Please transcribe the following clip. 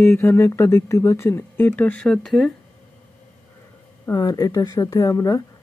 এখানে একটা দেখতে পাচ্ছেন, এটার সাথে আর এটার সাথে আমরা